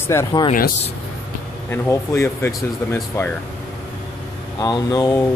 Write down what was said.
That harness, and hopefully it fixes the misfire. I'll know.